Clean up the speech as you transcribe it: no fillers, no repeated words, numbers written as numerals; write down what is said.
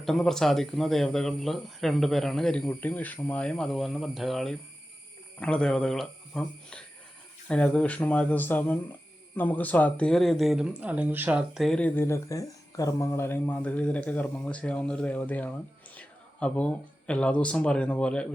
പെട്ടെന്ന് പ്രസാദിക്കുന്ന ദേവതകളിൽ രണ്ട് പേരാണ് കരിങ്കുട്ടിയും വിഷ്ണുമായും അതുപോലെ തന്നെ ഭദ്രകാളിയും ഉള്ള ദേവതകൾ. അപ്പം അതിനകത്ത് വിഷ്ണുമായ സ്ഥാപനം നമുക്ക് സാത്വിക രീതിയിലും അല്ലെങ്കിൽ ശാക്തേയ രീതിയിലൊക്കെ കർമ്മങ്ങൾ അല്ലെങ്കിൽ മാന്ത്രിക രീതിയിലൊക്കെ കർമ്മങ്ങൾ ചെയ്യാവുന്ന ഒരു ദേവതയാണ്. അപ്പോൾ എല്ലാ ദിവസവും പറയുന്ന പോലെ.